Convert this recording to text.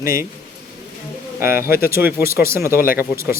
আপনি হয়তো ছবি পোস্ট করছেন অথবা লেখা পোস্ট করছেন।